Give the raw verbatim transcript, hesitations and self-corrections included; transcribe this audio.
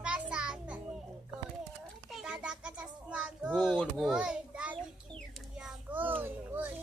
साथ गोल, दादा का चश्मा गोल गोल। गोल, दादी की बिटिया गोल गोल।